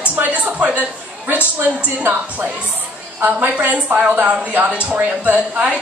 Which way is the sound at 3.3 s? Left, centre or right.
Right.